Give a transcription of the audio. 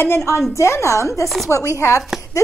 And then on denim, this is what we have.